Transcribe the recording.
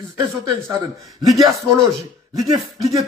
ezoteris ladan l, li gen astroloji, li gen.